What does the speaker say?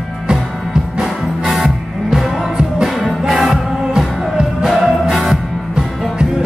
No one told me about her. What could